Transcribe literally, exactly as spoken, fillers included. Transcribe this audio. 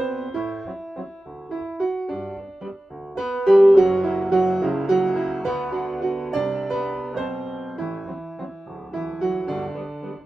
(no speech)